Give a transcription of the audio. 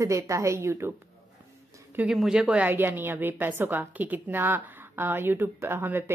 देता है यूट्यूब, क्योंकि मुझे कोई आइडिया नहीं है अभी पैसों का कि कितना यूट्यूब हमें।